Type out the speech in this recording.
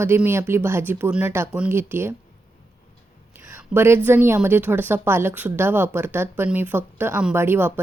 मध्ये मी आपली भाजी पूर्ण टाकून घेते. बरेच जण यामध्ये थोडासा पालकसुद्धा वापरतात, पण मी फक्त आंबाडी वापर.